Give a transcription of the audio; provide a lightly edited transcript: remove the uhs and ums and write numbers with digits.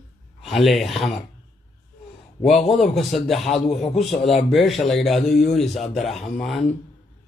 Waxaan leeyahay Xamar. Waa qodobka saddexaad, wuxuu ku socdaa beesha la yidhaahdo Yunis Cabdiraxmaan.